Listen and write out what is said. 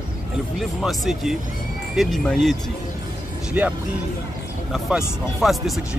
Elle voulait vraiment ce que ebima ye ti. Je l'ai appris en face de ce que je.